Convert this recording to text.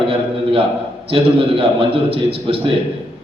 గారి మీదుగా చేతుల మీదుగా మంజూరు చేయించుకొస్తే.